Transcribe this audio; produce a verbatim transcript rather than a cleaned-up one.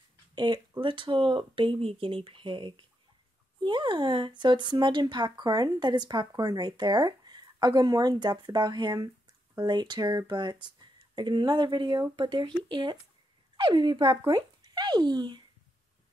A little baby guinea pig. Yeah, so it's Smudge and Popcorn. That is Popcorn right there. I'll go more in depth about him later, but like in another video, but there he is. Hi, baby Popcorn. Hi.